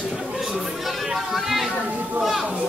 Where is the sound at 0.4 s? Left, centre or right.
Centre.